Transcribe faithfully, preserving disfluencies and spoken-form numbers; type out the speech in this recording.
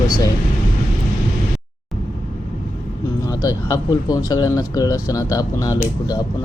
बस आहे. हम्म, आता हा पूल पाहून सगळ्यांनाच कळलं असतं ना, आता आपण आलोय कुठं आपण.